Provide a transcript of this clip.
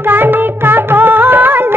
कानी का बोल।